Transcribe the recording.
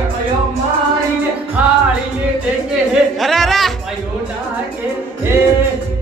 અરે અરે.